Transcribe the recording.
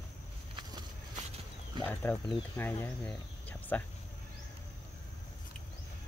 ដាក់ត្រូវពលឺថ្ងៃហើយវាឆាប់សះ។